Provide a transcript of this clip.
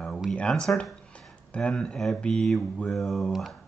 We answered. Then Abby will